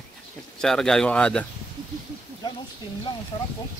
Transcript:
Kutsara galing Wakada. Yan oh, steam lang. Ang sarap oh.